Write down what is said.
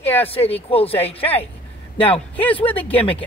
Acid equals HA. Now, here's where the gimmick